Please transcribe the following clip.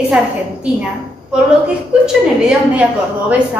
Es argentina. Por lo que escucho en el video es media cordobesa.